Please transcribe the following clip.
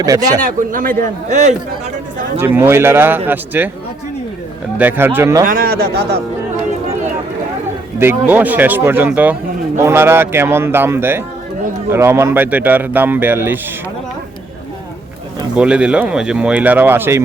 ব্যবসা। যে মহিলারা আসছে দেখার জন্য, দেখবো শেষ পর্যন্ত ওনারা কেমন দাম দেয়। রহমান ভাই তো এটার দাম 42 বলে দিল। ওই যে মহিলারাও আসে।